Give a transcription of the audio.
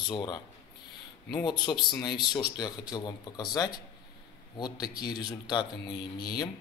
Обзора. Ну вот, собственно, и все, что я хотел вам показать. Вот такие результаты мы имеем.